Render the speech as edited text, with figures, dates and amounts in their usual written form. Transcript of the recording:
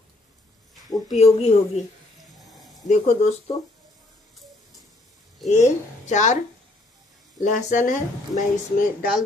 उपयोगी होगी। देखो दोस्तों, ये 4 लहसुन है, मैं इसमें डाल।